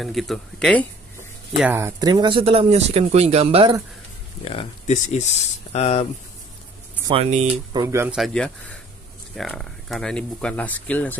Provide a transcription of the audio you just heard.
Gitu. Oke. Ya, terima kasih telah menyaksikan Kuing Gambar. Ya, this is funny program saja. Ya, karena ini bukanlah skill yang saya